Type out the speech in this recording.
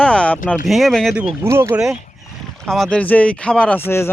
আপনার ভেঙে ভেঙে দিব গুঁড়ো করে। আমাদের যেই খাবার আছে।